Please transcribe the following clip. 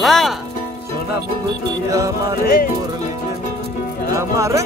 সোনা বন্ধু তুই আমারে করলি আমারে।